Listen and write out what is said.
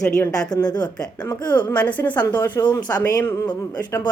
ചെടി ഉണ്ടാക്കുന്നതും ഒക്കെ നമുക്ക് മനസ്സിന് സന്തോഷവും സമയം ഇഷ്ടം.